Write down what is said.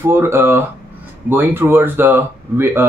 Before going towards the